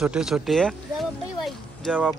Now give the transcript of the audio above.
छोटे छोटे। जय बाबा।